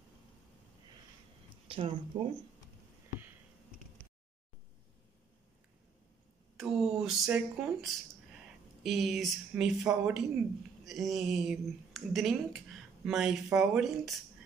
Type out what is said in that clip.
Shampoo. 2 seconds is my favorite drink, my favorite.